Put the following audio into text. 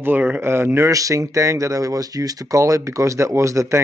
nursing tank that I was used to call it, because that was the tank.